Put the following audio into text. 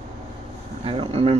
I don't remember.